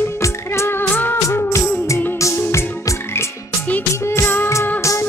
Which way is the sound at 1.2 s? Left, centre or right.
Left.